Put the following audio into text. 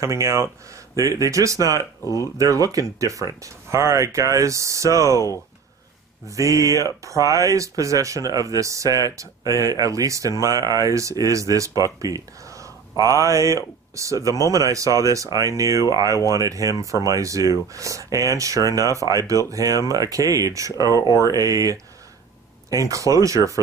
Coming out. They're just not, they're looking different. All right, guys, so the prized possession of this set, at least in my eyes, is this Buckbeak. So the moment I saw this, I knew I wanted him for my zoo. And sure enough, I built him a cage or a enclosure for